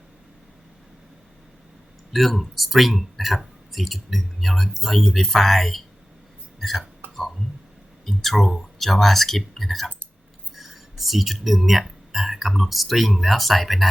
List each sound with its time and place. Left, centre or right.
2.1 s speech: centre
7.0 s a sound: right
8.0 s speech: centre